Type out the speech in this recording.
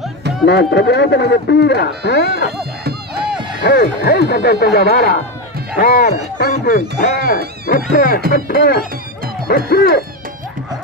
مان ڇڏيان ته منهنجو پيءُ آ. ها هي هي سڀ تنهنجا وارا 4 5 6 7 8 بس.